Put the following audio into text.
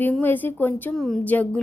Vim వేసి కొంచెం jug.